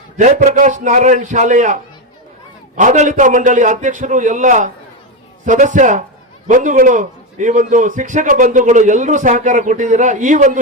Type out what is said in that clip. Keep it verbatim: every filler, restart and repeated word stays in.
ಜಯಪ್ರಕಾಶ್ ನಾರಾಯಣ್ ಶಾಲೆಯ ಆಡಳಿತ ಮಂಡಳಿ ಅಧ್ಯಕ್ಷರು, ಎಲ್ಲ ಸದಸ್ಯ ಬಂಧುಗಳು, ಈ ಒಂದು ಶಿಕ್ಷಕ ಬಂಧುಗಳು ಎಲ್ಲರೂ ಸಹಕಾರ ಕೊಟ್ಟಿದ್ದೀರಾ. ಈ ಒಂದು.